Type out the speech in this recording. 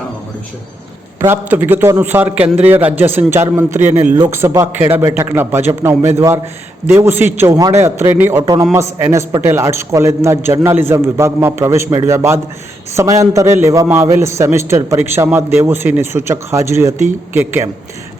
જાણવા મળ્યું છે. પ્રાપ્ત વિગતો અનુસાર, કેન્દ્રીય રાજ્ય સંચાર મંત્રી અને લોકસભા ખેડા બેઠકના ભાજપના ઉમેદવાર દેવુસિંહ ચૌહાણે અત્રેની autonomous NS Patel arts કોલેજના જર્નાલિઝમ વિભાગમાં પ્રવેશ મેળવ્યા બાદ સમયાંતરે લેવામાં આવેલ સેમેસ્ટર પરીક્ષામાં દેવુસિંહની સૂચક હાજરી હતી કે કેમ?